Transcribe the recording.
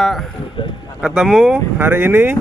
Ketemu hari ini.